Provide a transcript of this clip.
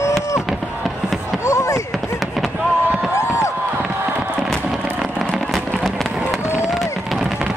すごい。